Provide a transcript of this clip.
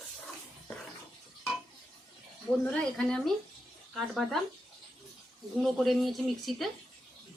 বন্ধুরা, এখানে আমি কাঠবাদাম গুঁড়ো করে নিয়েছি মিক্সিতে।